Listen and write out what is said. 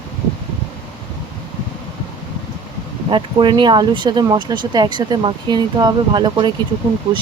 Add করে নিয়ে আলুর সাথে মশলার সাথে একসাথে মাখিয়ে নিতে হবে ভালো করে কিছুক্ষণ।